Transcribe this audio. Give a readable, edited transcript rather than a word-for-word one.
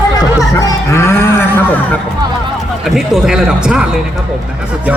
ขอบคุณครับ ครับผมครับผม อันนี้ตัวแทนระดับชาติเลยนะครับผมนะครับสุดยอด